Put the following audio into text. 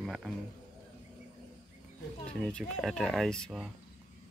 Maem. Sini juga ada Aiswa.